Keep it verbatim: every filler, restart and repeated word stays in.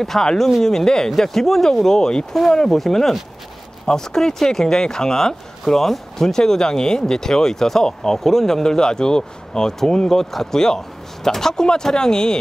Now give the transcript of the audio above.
다 알루미늄인데 이제 기본적으로 이 표면을 보시면은 어, 스크래치에 굉장히 강한 그런 분체 도장이 이제 되어 있어서 어, 그런 점들도 아주 어, 좋은 것 같고요. 자, 타코마 차량이.